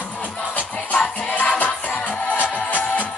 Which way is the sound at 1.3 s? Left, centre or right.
Left.